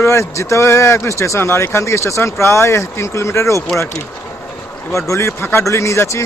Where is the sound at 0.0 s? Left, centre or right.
Left.